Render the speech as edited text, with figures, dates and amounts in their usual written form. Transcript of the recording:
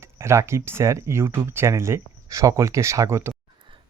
Rakib sir YouTube চ্যানেলে সকলকে স্বাগত।